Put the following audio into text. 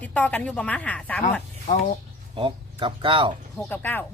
ติดต่อกันอยู่ประมาณหาสามงวด เอา 6 กับ 9 6 กับ 9